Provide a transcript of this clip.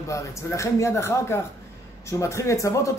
בארץ. ולכן מיד אחר כך, כשהוא מתחיל לצוות אותם,